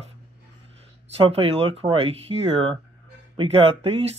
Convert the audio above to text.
So if we look right here, we got these